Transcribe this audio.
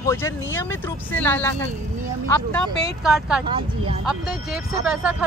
भोजन नियमित रूप से ला ला कर, अपना पेट काट काट के, अपने जेब से पैसा।